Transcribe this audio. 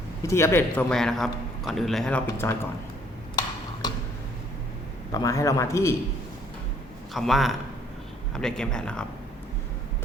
วิธีอัปเดตเฟิร์มแวร์นะครับ ก่อนอื่นเลยให้เราปิดจอยก่อน ต่อมาให้เรามาที่คำว่าอัปเดต gamepad นะครับ